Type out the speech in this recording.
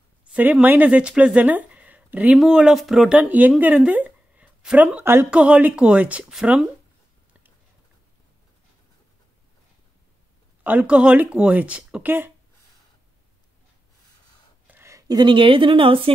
சரி, minus H plus தானே? Removal of proton எங்கேருந்து? From alcoholic OH, from alcoholic OH. Okay, இதை நீங்கள் எழுதணும்னு அவசியம்.